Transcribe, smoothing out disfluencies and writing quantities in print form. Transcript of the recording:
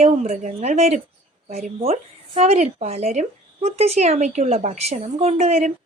മൃഗങ്ങൾ വരും. വരുമ്പോൾ അവരിൽ പലരും മുത്തശ്ശിയാമയ്ക്കുള്ള ഭക്ഷണം കൊണ്ടുവരും.